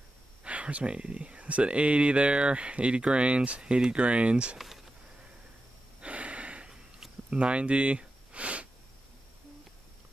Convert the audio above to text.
Where's my 80? It's an 80 there, 80 grains, 80 grains, 90.